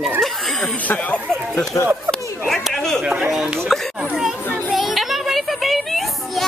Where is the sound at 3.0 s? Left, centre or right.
Centre.